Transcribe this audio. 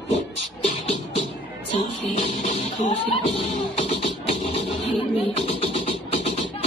Toffee, coffee, hate me.